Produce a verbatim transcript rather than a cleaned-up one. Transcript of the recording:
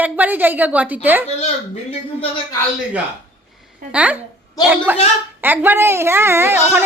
একবারই জায়গা গুয়াহাটিতে। বিল্ডিং তুলতেছে কার লিগা? হ্যাঁ, একবার- একবারে, হ্যাঁ, ওখানে।